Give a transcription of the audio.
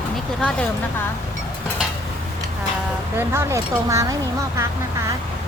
นี่คือท่อเดิมนะคะ เดินท่อเลสตรงมาไม่มีหม้อพักนะคะ